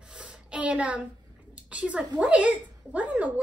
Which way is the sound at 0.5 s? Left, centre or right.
Centre.